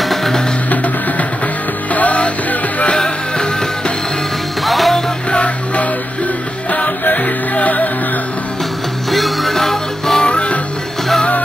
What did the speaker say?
Children on the black road to salvation. Children of the forest.